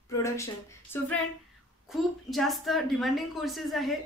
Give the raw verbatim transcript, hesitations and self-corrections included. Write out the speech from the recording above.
Production. So friend, खूप जास्त demanding courses आहे.